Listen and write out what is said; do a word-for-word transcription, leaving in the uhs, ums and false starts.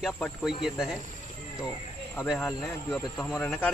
क्या पट कोई कहता है तो अबे हाल ने जो अबे तो हमारा नकार।